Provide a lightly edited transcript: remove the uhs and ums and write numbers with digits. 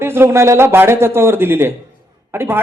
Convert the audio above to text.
रुग्णालयाला भाडेतत्वावर दिलेली आहे आणि.